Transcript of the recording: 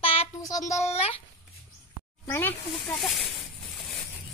Sepatu sandal lah. Mana aku buka tuh.